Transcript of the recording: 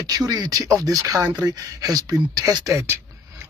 Security of this country has been tested.